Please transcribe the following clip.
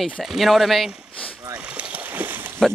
Anything, you know what I mean? Right. But